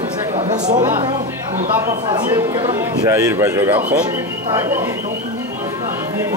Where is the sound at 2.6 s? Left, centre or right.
Centre.